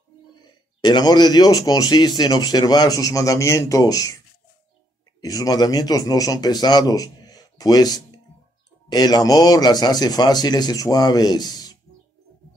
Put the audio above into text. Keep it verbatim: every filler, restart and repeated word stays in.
El amor de Dios consiste en observar sus mandamientos. Y sus mandamientos no son pesados, pues el amor las hace fáciles y suaves.